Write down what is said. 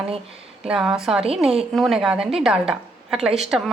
కానీ, సారీ నూనె కాదండి, డాల్డా, అట్లా ఇష్టం.